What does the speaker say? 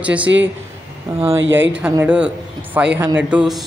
వచ్చేసి 800, 500 to.